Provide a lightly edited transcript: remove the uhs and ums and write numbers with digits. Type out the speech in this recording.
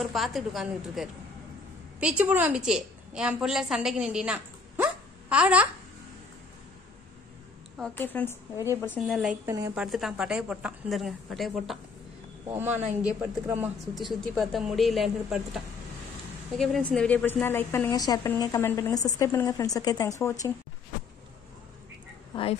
அவர் பார்த்துட்டு உட்காந்துக்கிட்டு இருக்காரு. பிச்சு போடுவான் பிச்சு, என் புள்ள சண்டைக்கு நிண்டினா. ஆடா. Okay friends, video பிடிச்சிருந்தா லைக் பண்ணுங்கள். படுத்துட்டான், பட்டையை போட்டான். வந்துருங்க, பட்டையை போட்டான். போமா, நான் இங்கேயே படுத்துக்கிறேம்மா, சுற்றி சுற்றி பார்த்தா முடியலன்னு படுத்துட்டான். ஓகே ஃப்ரெண்ட்ஸ், இந்த வீடியோ பிடிச்சிருந்தா லைக் பண்ணுங்கள், ஷேர் பண்ணுங்கள், கமெண்ட் பண்ணுங்கள், சப்ஸ்கிரைப் பண்ணுங்கள் friends. Okay, thanks for வாட்சிங். ஹாய்.